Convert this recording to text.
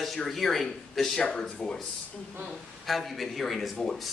You're hearing the shepherd's voice. Have you been hearing his voice?